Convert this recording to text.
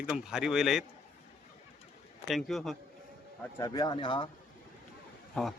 एकदम भारी बैल आहेत. Thank you. हा चाब्या आणि हा. हां.